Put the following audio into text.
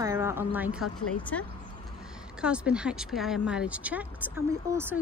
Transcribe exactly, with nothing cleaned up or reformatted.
Via our online calculator. Car's been H P I and mileage checked, and we also